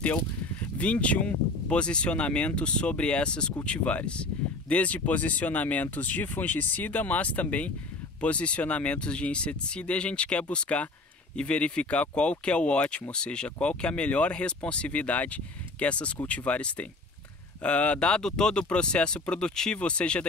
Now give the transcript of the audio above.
Deu 21 posicionamentos sobre essas cultivares, desde posicionamentos de fungicida, mas também posicionamentos de inseticida, e a gente quer buscar e verificar qual que é o ótimo, ou seja, qual que é a melhor responsividade que essas cultivares têm. Dado todo o processo produtivo, ou seja, da